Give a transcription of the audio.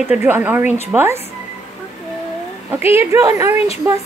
To draw an orange bus? Okay. Okay, you draw an orange bus.